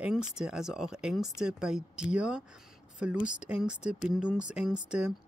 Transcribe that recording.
Ängste, also auch Ängste bei dir, Verlustängste, Bindungsängste.